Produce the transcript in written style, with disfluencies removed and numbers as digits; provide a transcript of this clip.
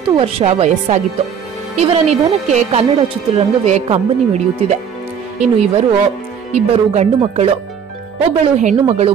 ವರ್ಷ ವಯಸ್ಸಾಗಿತ್ತು. ಇವರ ನಿಧನಕ್ಕೆ ಕನ್ನಡ ಚಿತ್ರರಂಗವೇ ಕಂಬನಿ ಮಿಡಿಯುತ್ತಿದೆ. ಇನ್ನು ಇವರು ಇಬ್ಬರು ಗಂಡು ಮಕ್ಕಳು, ಒಬ್ಬಳು ಹೆಣ್ಣು ಮಗಳು.